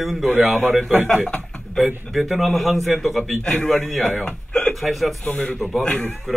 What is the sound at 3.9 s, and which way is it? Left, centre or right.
Speech, centre.